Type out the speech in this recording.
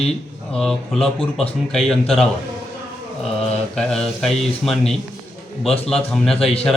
खोलापूरपासून काही अंतरावर काही इसमांनी बसला थांबण्याचा इशारा.